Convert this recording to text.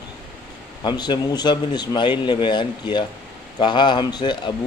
हमसे मूसा बिन इस्माइल ने बयान किया, कहा हमसे अबू।